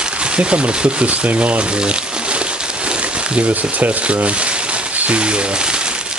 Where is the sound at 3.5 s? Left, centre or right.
Right.